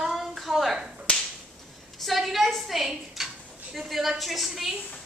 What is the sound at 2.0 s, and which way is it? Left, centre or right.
A woman's voice, centre.